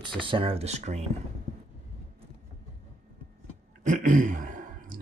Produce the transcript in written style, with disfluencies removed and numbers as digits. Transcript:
It's the center of the screen.